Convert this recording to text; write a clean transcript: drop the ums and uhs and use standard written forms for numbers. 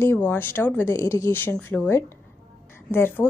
Washed out with the irrigation fluid. Therefore,